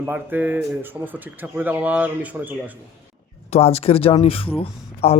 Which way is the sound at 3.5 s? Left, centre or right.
Left.